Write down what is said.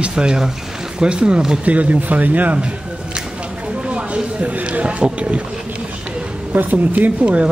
Era. Questa è una bottega di un falegname. Ok. Questo un tempo era.